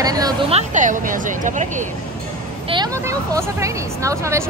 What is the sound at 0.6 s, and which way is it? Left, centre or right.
Speech, right.